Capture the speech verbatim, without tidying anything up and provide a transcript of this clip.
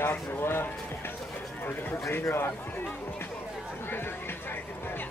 Out to the left. Looking for Green Rock.